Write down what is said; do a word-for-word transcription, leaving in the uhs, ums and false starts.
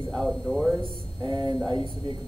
Outdoors, and I used to be a